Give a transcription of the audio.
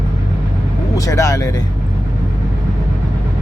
อู้ใช้ได้เลยดิ